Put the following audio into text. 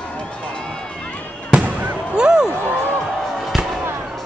Woo!